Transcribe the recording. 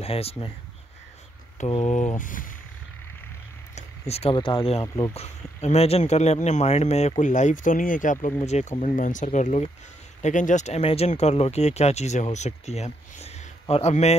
है इसमें, तो इसका बता दें आप लोग, इमेजिन कर लें अपने माइंड में, ये कोई लाइव तो नहीं है कि आप लोग मुझे कमेंट में आंसर कर लोगे, लेकिन जस्ट इमेजिन कर लो कि ये क्या चीज़ें हो सकती हैं। और अब मैं